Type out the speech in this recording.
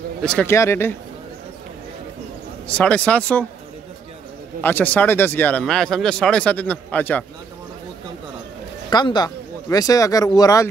इसका क्या रेट है? 750। अच्छा, 10.5 11, मैं समझा 7.5 इतना। अच्छा, कम था वैसे अगर ओवरऑल।